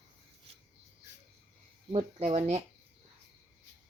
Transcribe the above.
มืดเลยวันนี้